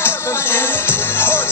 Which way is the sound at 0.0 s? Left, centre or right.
Left.